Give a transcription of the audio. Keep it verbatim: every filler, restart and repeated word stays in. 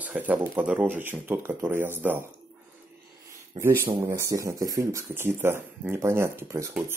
Хотя был подороже, чем тот, который я сдал. Вечно у меня с техникой Philips какие-то непонятки происходят.